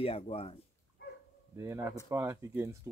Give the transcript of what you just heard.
A gwaan. Then yuh nuh haffi plant against.